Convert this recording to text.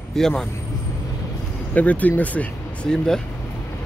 Yeah, man. Everything me see. See him there?